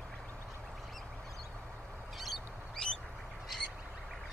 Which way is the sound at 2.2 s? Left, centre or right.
Centre.